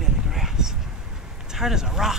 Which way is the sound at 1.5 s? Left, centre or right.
Centre.